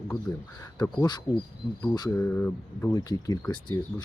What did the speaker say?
Годин. Також у дуже великій кількості.